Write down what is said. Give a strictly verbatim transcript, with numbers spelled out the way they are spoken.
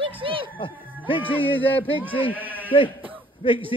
Pixie is there, Pixie. Pixie.